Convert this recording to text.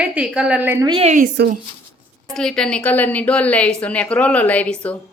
Colour લઈને વહી આવીશું. 10 લીટરની કલરની ડોલ લાવીશું ને એક રોલો લાવીશું.